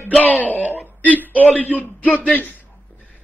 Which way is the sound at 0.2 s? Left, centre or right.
Left.